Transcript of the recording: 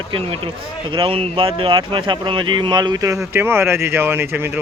કરીએ મિત્રો, ગ્રાઉન્ડ બાદ આઠમા છાપરામાં જે માલ ઉતર્યો છે તેમાં હરાજી જવાની છે મિત્રો.